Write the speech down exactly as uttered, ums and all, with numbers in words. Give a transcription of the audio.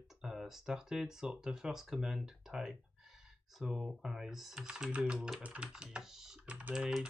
uh, started. So the first command to type so uh, is sudo apt update.